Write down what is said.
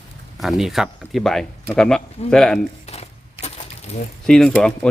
อันนี้ครับอธิบายนะครับว่าแต่ละอัน412